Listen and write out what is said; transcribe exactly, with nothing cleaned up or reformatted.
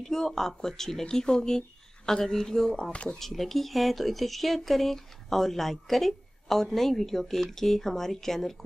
Video आपको अच्छी लगी होगी। अगर वीडियो आपको अच्छी लगी है तो इसे शेयर करें और लाइक करें और नई वीडियो के लिए हमारे चैनल को।